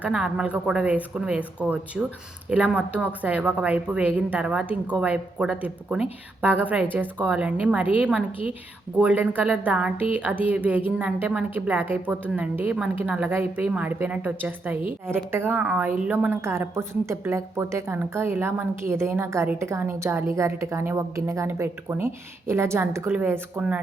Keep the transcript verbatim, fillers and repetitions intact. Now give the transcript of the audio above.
నార్మల్గా కూడా వేసుకుని వేసుకోవచ్చు. ఇలా మొత్తం ఒకసారి ఒకవైపు వేగిన తర్వాత ఇంకో వైపు కూడా తిప్పుకుని బాగా ఫ్రై చేసుకోవాలండి. మరీ మనకి గోల్డెన్ కలర్ దాటి అది వేగిందంటే మనకి బ్లాక్ అయిపోతుందండి, మనకి నల్లగా అయిపోయి మాడిపోయినట్టు వచ్చేస్తాయి. డైరెక్ట్గా ఆయిల్లో మనం కారపూసని తిప్పలేకపోతే కనుక ఇలా మనకి ఏదైనా గరిటె కానీ జాలి గరిటె కానీ ఒక గిన్నె కానీ పెట్టుకుని ఇలా జంతికలు వేసుకున్న.